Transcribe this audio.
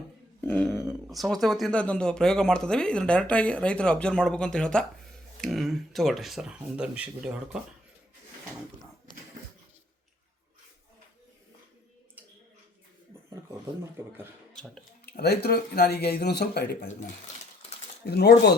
ಸಂಸ್ಥೆ ವತಿಯಿಂದ ಅದೊಂದು ಪ್ರಯೋಗ ಮಾಡ್ತಾಯಿದ್ದೀವಿ. ಇದನ್ನು ಡೈರೆಕ್ಟಾಗಿ ರೈತರು ಅಬ್ಸರ್ವ್ ಮಾಡಬೇಕು ಅಂತ ಹೇಳ್ತಾ, ತಗೊಳ್ರಿ ಸರ್, ಒಂದು ನಿಮಿಷ ವಿಡಿಯೋ ಹೊಡ್ಕೊ. ಬಂದ್ ಮಾಡ್ಕೋಬೇಕಾರೆ. ಸ್ಟಾರ್ಟ್. ರೈತರು ನಾನೀಗ ಇದನ್ನೊಂದು ಸ್ವಲ್ಪ ಐಡಿ ಇದನ್ನ ಇದು ನೋಡ್ಬೋದು.